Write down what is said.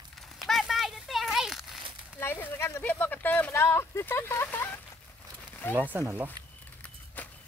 បាយបាយទៅផ្ទះហើយ ឡើយធ្វើសកម្មភាពបុកកទើម្ដង លោះសិនណាលោះ។